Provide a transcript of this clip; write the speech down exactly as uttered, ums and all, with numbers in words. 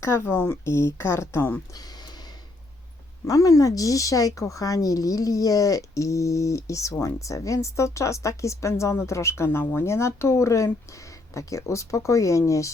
Kawą i kartą. Mamy na dzisiaj, kochani, lilię i, i słońce, więc to czas taki spędzony troszkę na łonie natury, takie uspokojenie.